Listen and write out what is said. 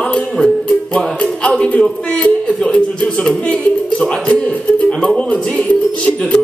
In red. Why, I'll give you a fee if you'll introduce her to me. So I did, and my woman D, she did the